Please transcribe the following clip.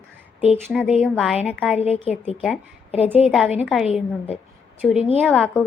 തീക്ഷ്ണതയും വായനക്കാരിലേക്ക് എത്തിക്കാൻ രചയിതാവിന് കഴിയുന്നുണ്ട്. ചുരുങ്ങിയ വാക്കുകളിൽ.